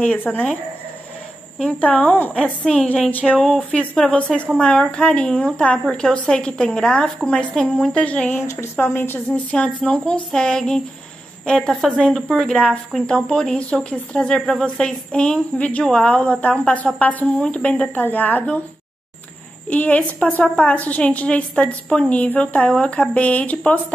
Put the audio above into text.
Mesa, né? Então, é assim, gente, eu fiz pra vocês com o maior carinho, tá? Porque eu sei que tem gráfico, mas tem muita gente, principalmente os iniciantes, não conseguem tá fazendo por gráfico. Então, por isso eu quis trazer pra vocês em videoaula, tá? Um passo a passo muito bem detalhado. E esse passo a passo, gente, já está disponível, tá? Eu acabei de postar.